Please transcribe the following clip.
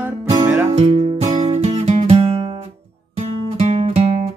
Primera.